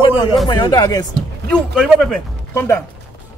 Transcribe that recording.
Well done, young man, you're under arrest. You, Oyibo Pepper, come down.